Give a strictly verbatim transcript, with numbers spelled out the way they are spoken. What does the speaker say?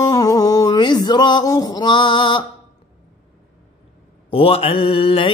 وزر أخرى وأن.